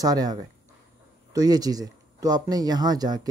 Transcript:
सारे आ गए। तो ये चीज़ है। तो आपने यहाँ जाके।